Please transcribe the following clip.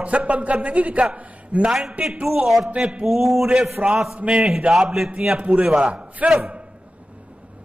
WhatsApp बंद कर देंगे जी? का 92 औरतें पूरे फ्रांस में हिजाब लेती हैं पूरे वाला, सिर्फ।